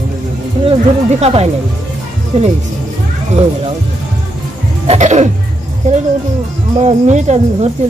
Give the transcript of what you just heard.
ছেলেটা ধরে দেখা পায় না, চলে গেছে, নিয়ে গেলাম। ছেলেটা মেয়েটা ধরতে।